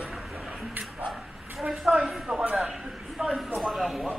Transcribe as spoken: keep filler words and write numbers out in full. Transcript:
因为上一次的话呢，上一次的话呢，我。